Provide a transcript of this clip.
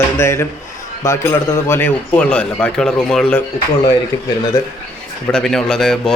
എന്തായാലും ബാക്കിയുള്ളിടത്തതുപോലെ ഉപ്പ് വെള്ളമല്ല, ബാക്കിയുള്ള റൂമുകളിൽ ഉപ്പ് വെള്ളമായിരിക്കും വരുന്നത്. ഇവിടെ പിന്നെ ഉള്ളത്.